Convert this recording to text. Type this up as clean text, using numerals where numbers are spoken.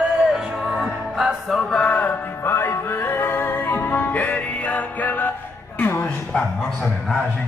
A saudade vai e vem, queria aquela. E hoje a nossa homenagem.